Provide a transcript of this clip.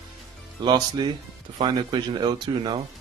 Lastly, to find the equation L2 now,